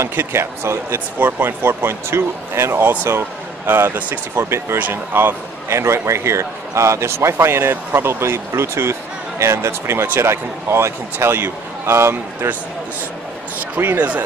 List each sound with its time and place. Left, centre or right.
0.0 s a man's voice: right
0.9 s a man's voice: right
4.4 s a man's voice: right
4.7 s a man's voice: right
13.7 s speech: right